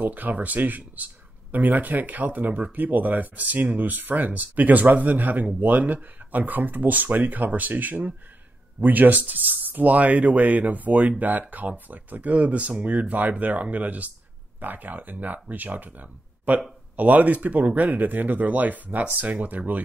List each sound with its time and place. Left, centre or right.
0.0 s speech: right